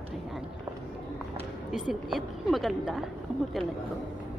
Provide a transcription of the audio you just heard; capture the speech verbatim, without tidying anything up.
Ayan. Isn't it maganda ang hotel na ito?